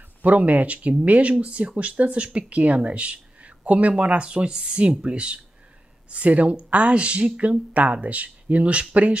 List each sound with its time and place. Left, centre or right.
0.2 s speech: right